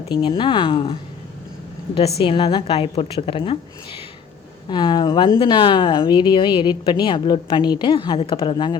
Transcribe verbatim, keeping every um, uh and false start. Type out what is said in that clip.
பார்த்திங்கன்னா ட்ரெஸ்ஸு எல்லாம் தான் காய போட்டிருக்கிறேங்க. வந்து நான் வீடியோ எடிட் பண்ணி அப்லோட் பண்ணிவிட்டு அதுக்கப்புறம் தாங்க.